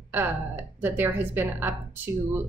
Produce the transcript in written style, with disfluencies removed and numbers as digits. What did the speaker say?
That there has been up to